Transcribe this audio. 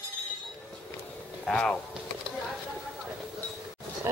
Ow.